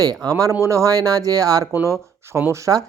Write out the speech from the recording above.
আমার মনে হয় না যে আর কোনো সমস্যা।